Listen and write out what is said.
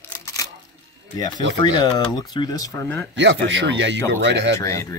Yeah, feel free to look through this for a minute. Yeah, for sure. Yeah, you go right ahead.